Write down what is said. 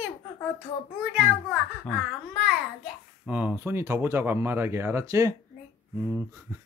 더 보자고 안 말하게? 손이 더 보자고 안 말하게. 알았지? 네.